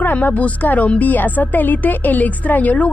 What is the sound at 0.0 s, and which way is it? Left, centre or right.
Speech, left.